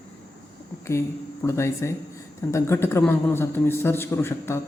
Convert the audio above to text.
Okay, पुढं जायचं आहे. त्यानंतर गट क्रमांकानुसार तुम्ही सर्च करू शकता.